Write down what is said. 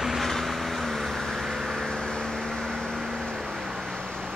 (no speech)